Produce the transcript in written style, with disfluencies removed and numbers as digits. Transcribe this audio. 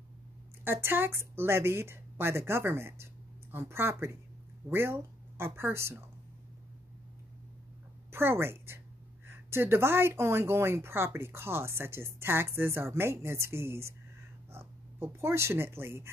A tax levied by the government on property, real or personal. Prorate. To divide ongoing property costs such as taxes or maintenance fees proportionately.